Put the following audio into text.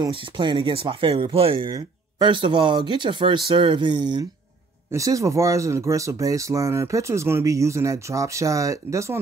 When she's playing against my favorite player. First of all, get your first serve in. And since Varvara is an aggressive baseliner, Petra is going to be using that drop shot. That's one